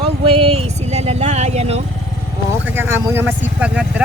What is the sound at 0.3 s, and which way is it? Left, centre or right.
Vehicle, right.